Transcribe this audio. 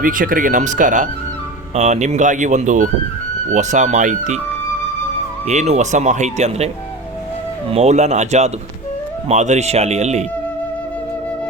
ವೀಕ್ಷಕರಿಗೆ ನಮಸ್ಕಾರ. ನಿಮಗಾಗಿ ಒಂದು ಹೊಸ ಮಾಹಿತಿ. ಏನು ಹೊಸ ಮಾಹಿತಿ ಅಂದರೆ, ಮೌಲಾನಾ ಆಜಾದ್ ಮಾದರಿ ಶಾಲೆಯಲ್ಲಿ.